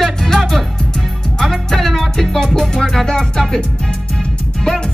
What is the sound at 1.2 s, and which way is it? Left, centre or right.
Music, centre.